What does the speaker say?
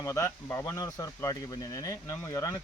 ಗ್ರಾಮದ ಬಾಬಣ್ಣವ್ರ ಸರ್ ಪ್ಲಾಟ್ಗೆ ಬಂದಿದ್ದೇನೆ. ನಮ್ಮ ಎರಾನ್.